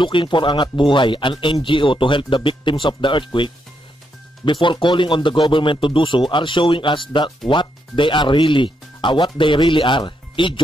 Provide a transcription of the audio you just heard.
Looking for Angat Buhay, an NGO to help the victims of the earthquake, before calling on the government to do so, are showing us that what they really are.